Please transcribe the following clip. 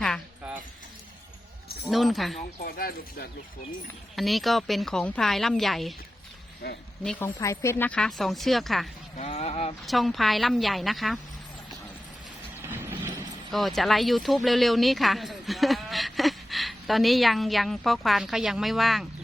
ค่ะ ครับ นู่นค่ะ น้องพอได้หลบแดดหลบฝน อันนี้ก็เป็นของพลายล่ำใหญ่ นี่ของพลายเพชรนะคะสองเชือกค่ะ ครับ ช่องพลายล่ำใหญ่นะคะ ก็จะไลฟ์ YouTube เร็วๆนี้ค่ะ ตอนนี้ยังพ่อควานเขายังไม่ว่าง